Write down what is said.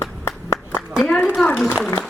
Değerli kardeşlerim.